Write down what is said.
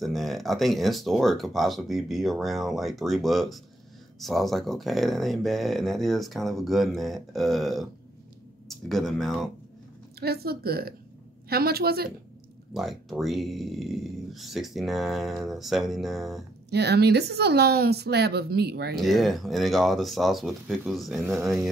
Than that. I think in store it could possibly be around like $3. So I was like, okay, that ain't bad. And that is kind of a good amount. This look good. How much was it? Like $3.69 or $79. Yeah, I mean, this is a long slab of meat right here. Yeah, and they got all the sauce with the pickles and the onions.